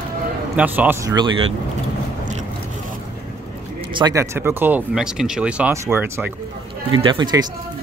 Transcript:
That sauce is really good. It's like that typical Mexican chili sauce where it's like, you can definitely taste